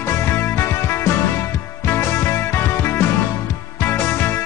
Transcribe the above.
(no speech)